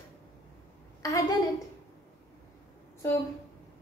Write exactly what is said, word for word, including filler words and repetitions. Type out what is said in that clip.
I had done it. So.